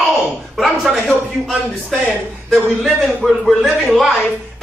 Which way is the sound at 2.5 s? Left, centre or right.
Centre.